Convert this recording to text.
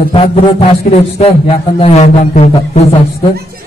Tadbirni tashkil etishda yaqindan yordam ko'rsatishdi.